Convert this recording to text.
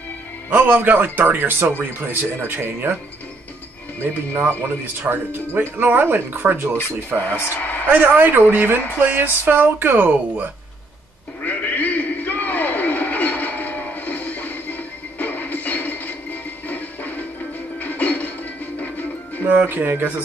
Oh, I've got like 30 or so replays to entertain you. Maybe not one of these target... Wait, no, I went incredulously fast. And I don't even play as Falco! Ready, go! Okay, I guess it's